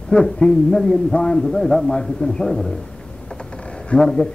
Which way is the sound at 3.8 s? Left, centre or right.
Centre.